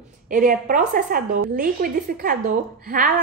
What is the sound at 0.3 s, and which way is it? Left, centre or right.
A woman's voice, right.